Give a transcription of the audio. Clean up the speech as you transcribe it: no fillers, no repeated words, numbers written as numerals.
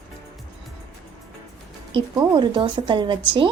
இப்போது ஒரு தோசைக்கல் வச்சு